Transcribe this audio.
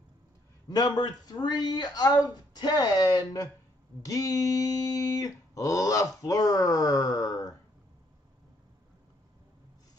Number 3 of 10, Guy Lafleur.